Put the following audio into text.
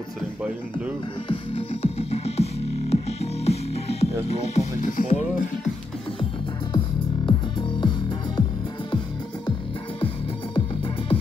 Zu den beiden Löwen. Er ist überhaupt noch nicht gefordert.